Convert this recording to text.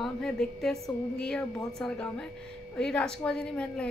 काम है, देखते हैं सोऊंगी या बहुत सारा काम है। और ये राजकुमार जी ने मेहंदी लगाई।